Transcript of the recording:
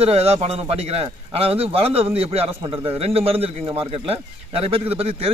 ஏதாவது பண்ணணும் பண்ணிக்கிறேன், ஆனால் வந்து வளர்ந்தது வந்து எப்படி அரெஸ்ட் பண்ணுறது? ரெண்டு மருந்து இருக்குங்க மார்க்கெட்டில். நிறைய பேருக்கு இதை பற்றி.